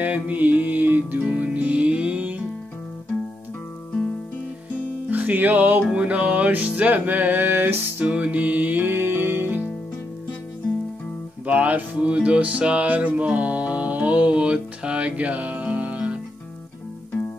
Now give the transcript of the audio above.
نمی‌دونی، خیابوناش زمستونی، برف بود و سرما و تگر.